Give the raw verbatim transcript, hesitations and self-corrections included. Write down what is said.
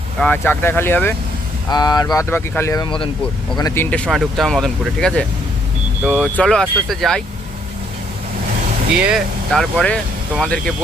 চাকদা খালি হবে, আর বাদ বাকি খালি হবে মদনপুর। ওখানে তিনটের সময় ঢুকতে হবে মদনপুরে, ঠিক আছে? তো চলো আস্তে আস্তে যাই, গিয়ে তারপরে তোমাদেরকে।